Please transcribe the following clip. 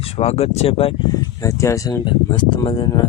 સ્વાગત છે ભાઈ. અત્યારે છે ને ભાઈ મસ્ત મજાના.